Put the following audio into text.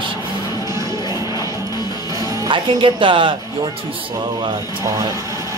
I can get the you're too slow taunt.